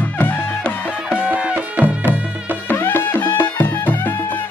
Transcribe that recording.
(no speech)